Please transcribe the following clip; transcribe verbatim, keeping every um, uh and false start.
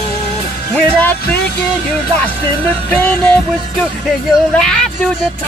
Without thinking you lost in the pain that was good in your life through the time.